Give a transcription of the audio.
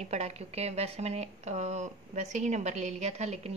पड़ा, क्योंकि वैसे मैंने वैसे ही नंबर ले लिया था, लेकिन।